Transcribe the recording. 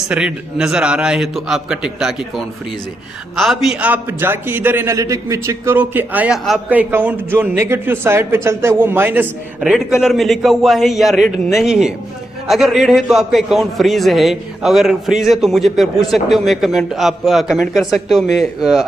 Red नजर आ रहा है तो आपका TikTok account freeze है। अभी आप जाके इधर एनालिटिक में चेक करो कि आया आपका अकाउंट जो नेगेटिव साइड पे चलता है वो minus red colour में लिखा हुआ है या रेड नहीं है। अगर रेड है तो आपका अकाउंट फ्रीज है, अगर फ्रीज है तो मुझे फिर पूछ सकते हो, मैं कमेंट, आप कमेंट कर सकते हो, मैं।